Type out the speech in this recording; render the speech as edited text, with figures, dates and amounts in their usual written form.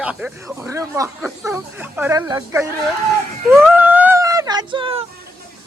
अरे माँ कसम, अरे लग गई रे। नाचो।